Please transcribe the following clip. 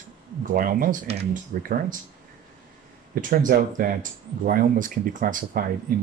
Gliomas and recurrence. It turns out that gliomas can be classified